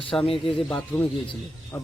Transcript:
স্বামীকে যে বাথরুমে গিয়েছিল।